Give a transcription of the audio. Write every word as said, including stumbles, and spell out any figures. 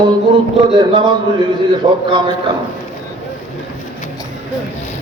গুরুত্ব দেয়, নামাজ বুঝে গেছে যে সব কাম এক কাম।